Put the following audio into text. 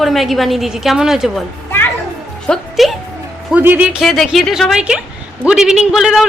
করে ম্যাগি বানিয়ে দিয়েছি, কেমন হয়েছে বল? সত্যি ফু দিয়ে দিয়ে খেয়ে দেখিয়ে দে সবাইকে। গুড ইভিনিং বলে দাও।